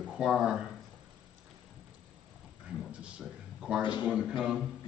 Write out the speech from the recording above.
Choir, hang on just a second. Choir is going to come.